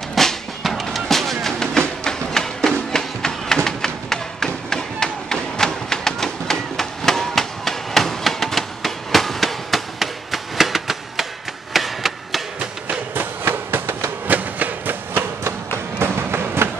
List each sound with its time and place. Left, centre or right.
0.1 s music: centre
2.9 s thump: centre
11.7 s chop: centre
13.1 s a sound: right
13.5 s train: right
14.2 s a sound: right
16.0 s train: right